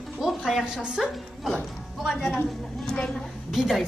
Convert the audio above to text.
Ол таяқшасы, бала. Бұған жаңағы бидай. Бидай.